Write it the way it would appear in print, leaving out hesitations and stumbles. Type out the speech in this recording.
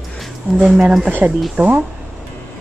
And then, meron pa siya dito.